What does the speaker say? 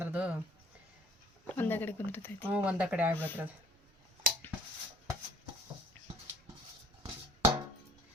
ಅದು. ಒಂದೇ ಕಡೆ ಕುಂದಿರ್ತೈತಿ. ಹ್ಞೂ, ಒಂದೇ ಕಡೆ ಆಗ್ಬಿಡತ್ರಿ ಅದು.